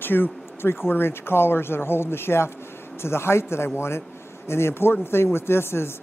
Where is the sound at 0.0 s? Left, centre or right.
Left.